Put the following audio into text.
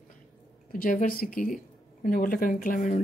இப்போ ஜவ்வரிசிக்கு கொஞ்சம் உருளைக்கிழங்குக்கெலாம் வேணும்.